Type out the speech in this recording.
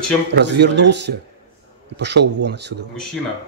Чем развернулся и пошел вон отсюда. Мужчина.